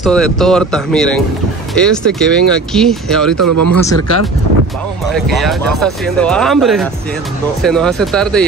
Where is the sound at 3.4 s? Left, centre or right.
Right.